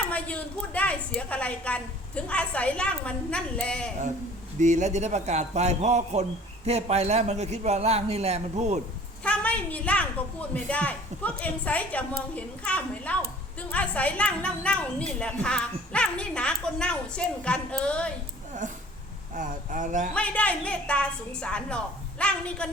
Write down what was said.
มายืนพูดได้เสียอะไรกัน ถึงอาศัยร่างมันนั่นแล ดีแล้วจะได้ประกาศไปเพราะคนเทศไปแล้วมันก็คิดว่าร่างนี่แหละมันพูด ถ้าไม่มีร่างก็พูดไม่ได้ พวกเองไซจะมองเห็นข้าไหมเล่า ถึงอาศัยร่างเน่าๆนี่แหละค่ะร่างนี่หนาก็เน่าเช่นกันเอ้ย เอาละ ไม่ได้เมตตาสงสารหรอกร่างนี่ก็